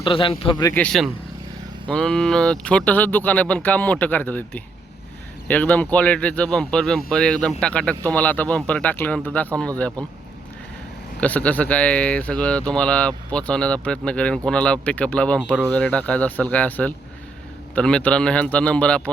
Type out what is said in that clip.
Motors and fabrication म्हणून छोटंसं दुकान आहे, पण काम मोठं करतात ते. एकदम क्वालिटीचं बंपर बिंपर एकदम टाकाटक. तुम्हाला आता बंपर टाकल्यानंतर दाखवणारच आहे आपण कसं कसं काय सगळं तुम्हाला पोचवण्याचा प्रयत्न करेन. कोणाला पिकअपला बंपर वगैरे टाकायचं असेल, काय असेल, तर मित्रांनो, ह्यांचा नंबर आपण.